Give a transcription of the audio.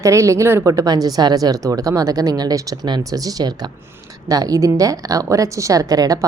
ശർക്കര ഇല്ലെങ്കിൽ ഒരു പൊട്ട് പഞ്ചസാര ചേർത്ത് കൊടുക്കാം. അതൊക്കെ നിങ്ങളുടെ ഇഷ്ടത്തിനനുസരിച്ച് ചേർക്കാം. ഇതിന്റെ ഒരച്ച് ശർക്കരയുടെ